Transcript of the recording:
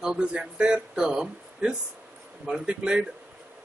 Now this entire term is multiplied.